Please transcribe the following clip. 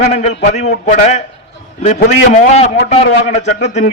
வாகனங்கள் பதிவு உட்பட இந்த புதிய மோட்டார் வாகன சட்டத்தின்.